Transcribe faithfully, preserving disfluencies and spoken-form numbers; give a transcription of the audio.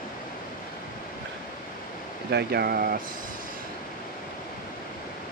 いただきます。